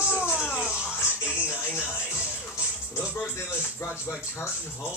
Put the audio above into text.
89.9. The birthday list brought to you by Tartan Home.